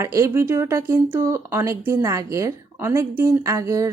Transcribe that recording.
আর এই ভিডিওটা কিন্তু অনেক দিন আগের।